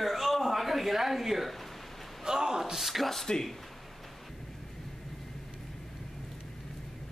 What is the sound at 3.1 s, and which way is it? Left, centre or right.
Speech, centre.